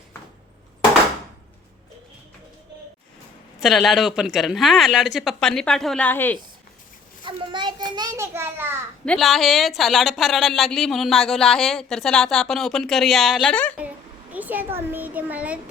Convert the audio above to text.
चला, लाडू ओपन करण. हा, लाडूच्या पप्पांनी पाठवलं आहे. मम्मा, इथं नाही निघाला. नाही आहे, लाडू फार रडायला लागली म्हणून मागवलं आहे. तर चला, आता आपण ओपन करूया लाडू. किशात मी ते मला.